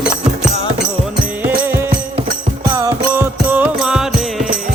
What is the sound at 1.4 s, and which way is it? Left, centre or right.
Music, centre.